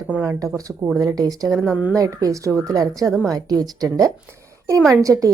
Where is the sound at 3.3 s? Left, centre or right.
Right.